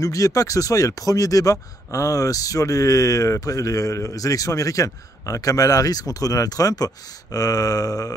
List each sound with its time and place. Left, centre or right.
0.0 s speech: left